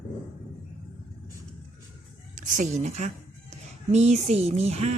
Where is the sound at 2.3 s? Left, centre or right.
Right.